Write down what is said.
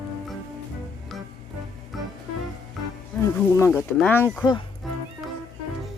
궁금한 것도 많고.